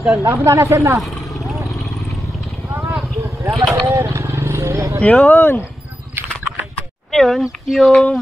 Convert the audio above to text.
Nakapunta na sir na. Salamat sir. Yun. Yun, yung